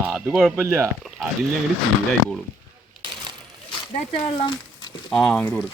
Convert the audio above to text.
അത് കുഴപ്പമില്ല, അതിനി അങ്ങോട്ട് ശീലായിക്കോളും. ഇതാ വെള്ളം. ആ, അങ്ങോട്ട് കൊടുക്കും.